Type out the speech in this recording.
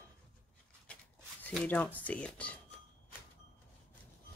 so you don't see it.